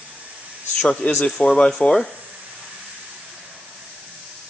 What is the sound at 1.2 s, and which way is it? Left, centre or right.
Speech, left.